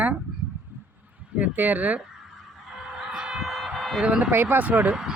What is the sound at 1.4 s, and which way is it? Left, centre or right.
Speech, right.